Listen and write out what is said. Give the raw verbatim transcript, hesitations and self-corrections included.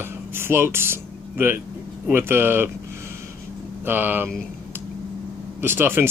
Floats that with the um, the stuff inside.